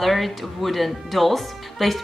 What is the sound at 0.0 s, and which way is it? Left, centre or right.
Speech, centre.